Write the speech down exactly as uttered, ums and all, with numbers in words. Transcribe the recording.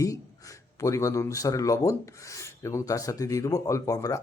পরিমাণ অনুসারে লবণ, এবং তার সাথে দিয়ে দেবো অল্প আমরা।